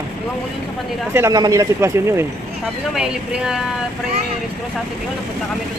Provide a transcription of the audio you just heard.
Iwan ko dun sa kanila. Kasi alam naman nila sitwasyon nyo eh. Sabi nga may libre nga pre-restro sa City Hall. Napunta kami dun.